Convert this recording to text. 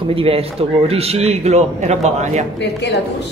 Mi diverto, riciclo e roba varia. Perché la